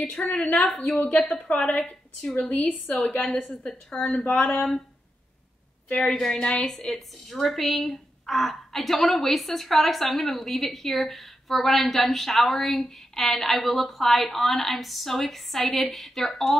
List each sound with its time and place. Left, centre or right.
0.0 s a woman's voice: left
1.7 s a woman's voice: left
4.0 s speech: left
4.4 s speech: centre
5.9 s a woman's voice: centre
7.0 s a woman's voice: centre